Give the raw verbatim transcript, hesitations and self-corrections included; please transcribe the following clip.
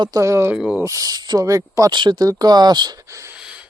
To już człowiek patrzy tylko, aż.